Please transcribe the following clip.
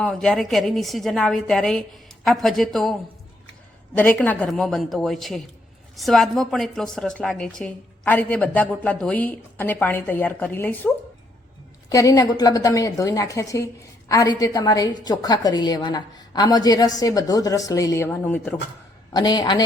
જ્યારે કેરીની સિઝન આવે ત્યારે આ ફજેતો દરેકના ઘરમાં બનતો હોય છે. સ્વાદમાં પણ એટલો સરસ લાગે છે. આ રીતે બધા ગોટલા ધોઈ અને પાણી તૈયાર કરી લઈશું. કેરીના ગોટલા બધા મેં ધોઈ નાખ્યા છે. આ રીતે તમારે ચોખ્ખા કરી લેવાના. આમાં જે રસ છે બધો જ રસ લઈ લેવાનો મિત્રો, અને આને.